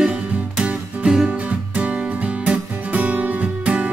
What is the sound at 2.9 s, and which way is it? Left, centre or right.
Music, right.